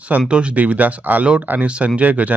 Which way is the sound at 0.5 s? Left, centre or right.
Right.